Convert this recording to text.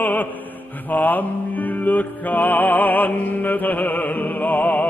Fammi il cannetella.